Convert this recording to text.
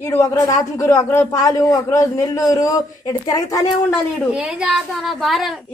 ఈడు ఒకరోజు ఆత్మకూరు, ఒకరోజు పాలు, ఒకరోజు నెల్లూరు, ఇటు తిరగతానే ఉండాలి ఈడు. ఏం చేద్దాం భార్య.